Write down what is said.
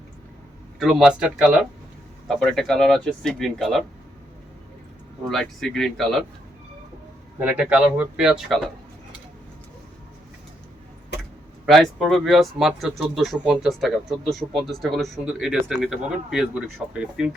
এটা হলো mustard colour. তারপর একটা কালার আছে sea green colour, light sea green colour. দেন একটা কালার হবে পেঁয়াজ কালার। প্রাইস পড়বে ভিউয়ার্স মাত্র 1450 টাকা। 1450 টাকা হলে সুন্দর এই ড্রেসটা নিতে পারবেন PS boutique shop থেকে। তিন।